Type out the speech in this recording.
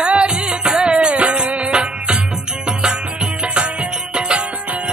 रीते।